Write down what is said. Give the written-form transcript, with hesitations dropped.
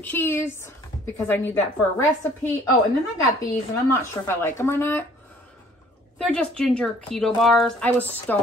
Cheese, because I need that for a recipe. Oh, and then I got these, and I'm not sure if I like them or not. They're just ginger keto bars. I was